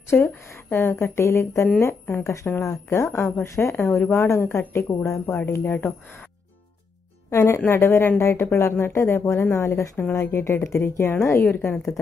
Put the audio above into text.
കട്ടിയിൽ തന്നെ കഷ്ണങ്ങളാക്കുക. പക്ഷേ ഒരുപാടങ്ങ് കട്ടി കൂടാൻ പാടില്ല കേട്ടോ. അങ്ങനെ നടുവ് രണ്ടായിട്ട് പിളർന്നിട്ട് ഇതേപോലെ 4 കഷ്ണങ്ങളാക്കിയിട്ട് എടുത്തിരിക്കുകയാണ്. ഈ ഒരു കനത്തിൽ.